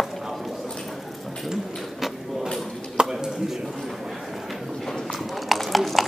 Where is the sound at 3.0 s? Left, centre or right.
Right.